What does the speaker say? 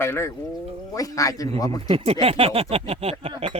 ไปเลย โอ้ยหากินหัวมึงกินเสียเดียว